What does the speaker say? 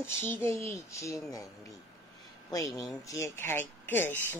奇的预知能力，为您揭开个性。